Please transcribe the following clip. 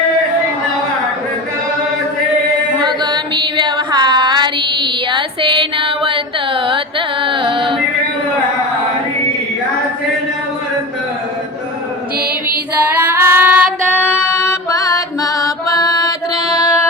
मग मी व्यवहारी असे न वर्तत. जेवी जळात पद्मपत्र.